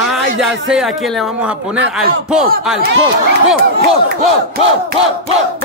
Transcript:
Ah, ya sé a quién le vamos a poner. Al pop, al pop, pop, pop, pop, pop, pop, pop.